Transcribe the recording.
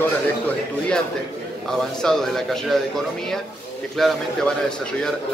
Horas de estos estudiantes avanzados de la carrera de Economía, que claramente van a desarrollar.